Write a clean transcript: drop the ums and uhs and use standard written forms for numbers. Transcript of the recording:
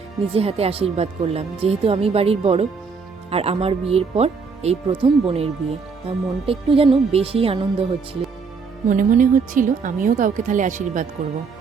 নিজে হাতে আশীর্বাদ করলাম। যেহেতু আমি বাড়ির বড় আর আমার বিয়ের পর এই প্রথম বোনের বিয়ে, তা মনটা একটু যেন বেশি আনন্দ হচ্ছিল। মনে মনে হচ্ছিল আমিও কাউকে তাহলে আশীর্বাদ করব।